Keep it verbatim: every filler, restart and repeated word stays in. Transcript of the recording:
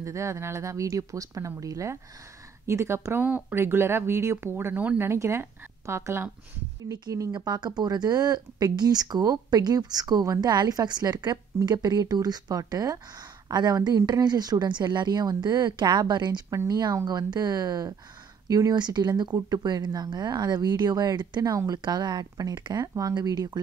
இருந்தது. அதனால தான் வீடியோ போஸ்ட் பண்ண முடியல. இதுக்கப்புறம் ரெகுலராக வீடியோ போடணும்னு நினைக்கிறேன், பார்க்கலாம். இன்றைக்கி நீங்கள் பார்க்க போகிறது பெக்கிஸ் கோவ். பெக்கிஸ் கோவ் வந்து ஹாலிஃபேக்ஸில் இருக்க மிகப்பெரிய டூரிஸ்ட் ஸ்பாட்டு. அதை வந்து இன்டர்நேஷ்னல் ஸ்டூடெண்ட்ஸ் எல்லாரையும் வந்து கேப் அரேஞ்ச் பண்ணி அவங்க வந்து யூனிவர்சிட்டிலேருந்து கூப்பிட்டு போயிருந்தாங்க. அதை வீடியோவாக எடுத்து நான் உங்களுக்காக ஆட் பண்ணியிருக்கேன். வாங்க வீடியோக்குள்ளே.